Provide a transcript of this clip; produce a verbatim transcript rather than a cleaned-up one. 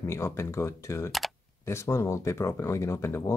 Me open, go to this one, wallpaper, open. We're gonna open the wall.